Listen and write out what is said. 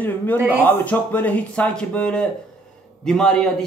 Bilmiyorum da abi çok böyle hiç sanki böyle Di Maria, Di.